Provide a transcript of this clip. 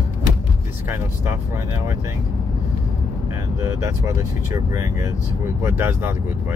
this kind of stuff right now, I think. And that's what the future brings. But that's not good, by